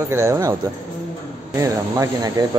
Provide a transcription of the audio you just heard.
Que la de un auto. Miren las máquinas que hay para